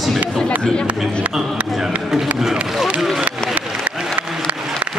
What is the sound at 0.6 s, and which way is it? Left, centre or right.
Speech, centre.